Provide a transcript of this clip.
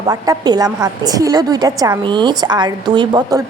খাবারটা পেলাম হাতে। ছিল দুইটা চামিচ আর দুই বোতল।